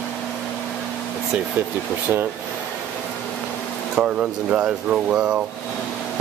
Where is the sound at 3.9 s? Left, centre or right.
Centre.